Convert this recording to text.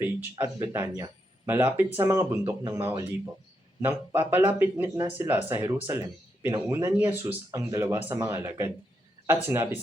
Bethfage at Betania, malapit sa mga bundok ng mga Olibo. Nang papalapit na sila sa Jerusalem, pinauna ni Jesus ang dalawa sa mga alagad at sinabi.